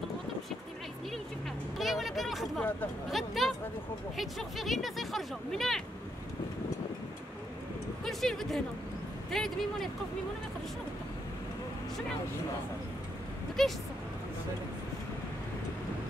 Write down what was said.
الموتور باش يقضي معاه يسنيني ويمشي بحاله. هي ولا كان الخدمة غدا حيت jour férié الناس يخرجوا منع كلشي يبد هنا. الدراري د ميمونة يبقاو في ميمونة ما يخرجوش غدا. الجمعة ما كاينش السوق.